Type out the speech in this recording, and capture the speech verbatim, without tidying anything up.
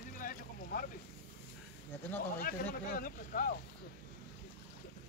Hubiera hecho como Marvin. Ya que no, ahí tenés Ojalá que no me caiga ni un pescado.